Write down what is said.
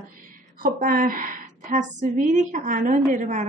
خب، تصویری که الان داره.